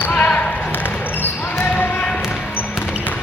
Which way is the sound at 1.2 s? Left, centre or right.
Left.